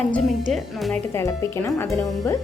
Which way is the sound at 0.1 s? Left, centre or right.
Centre.